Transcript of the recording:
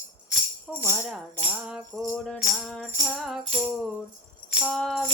ઓ મારા ડાકોરના ઠાકોર.